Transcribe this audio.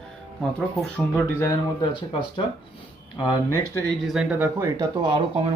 মাত্র। খুব সুন্দর ডিজাইনের মধ্যে আছে কাজটা। আর নেক্সট এই ডিজাইনটা দেখো, এটা তো আরও কমের।